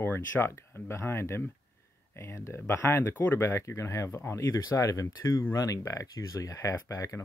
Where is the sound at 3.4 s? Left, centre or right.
Left.